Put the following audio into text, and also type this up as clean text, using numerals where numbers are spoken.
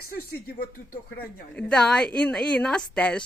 Сусідів отут охороняє. Да, і нас теж.